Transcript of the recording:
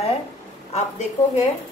है। आप देखोगे।